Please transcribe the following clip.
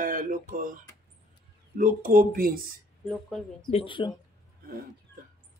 Local beans. Local beans. The two.